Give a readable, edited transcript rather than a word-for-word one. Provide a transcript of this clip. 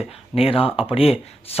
நேராக அப்படியே.